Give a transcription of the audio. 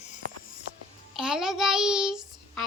Hello guys.